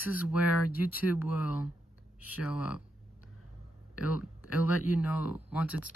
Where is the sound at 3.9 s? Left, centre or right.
Left.